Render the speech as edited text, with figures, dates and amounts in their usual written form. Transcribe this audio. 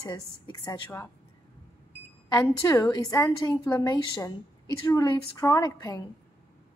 Etc. And 2 is anti-inflammation. It relieves chronic pain.